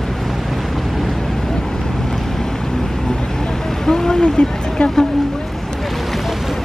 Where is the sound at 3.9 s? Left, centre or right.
Left.